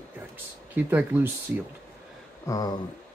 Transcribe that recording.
Yikes. Keep that glue sealed.